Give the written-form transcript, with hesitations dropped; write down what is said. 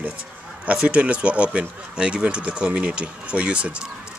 A few toilets were opened and given to the community for usage.